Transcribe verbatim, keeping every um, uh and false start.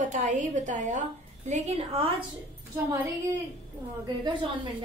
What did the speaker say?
बताया ही बताया, लेकिन आज जो हमारे ये ग्रेगर जॉन मेंडल।